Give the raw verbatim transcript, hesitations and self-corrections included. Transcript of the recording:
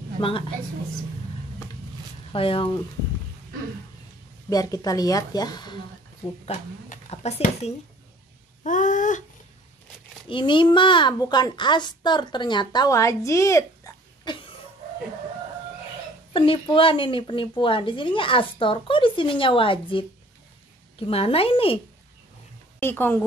Mangga. Hoyong biar kita lihat ya. Buka. Apa sih isinya? Ah, ini mah bukan Astor, ternyata wajit. Penipuan ini, penipuan. Di sininya Astor, kok di sininya wajit? Gimana ini? Konggu.